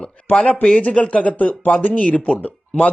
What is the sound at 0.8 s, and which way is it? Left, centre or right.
Speech, left.